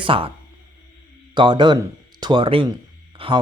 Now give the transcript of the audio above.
ศาสตร์ กอร์ดอน ทัวริง